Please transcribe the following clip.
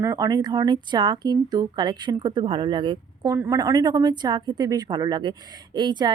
অনেক ধরনের চা কিন্তু কালেকশন করতে ভালো লাগে। মানে অনেক রকমের চা খেতে বেশ ভালো লাগে। এই চা।